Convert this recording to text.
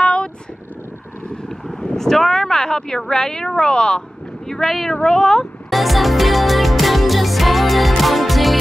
Storm, I hope you're ready to roll. You ready to roll? I feel like I'm just holding on to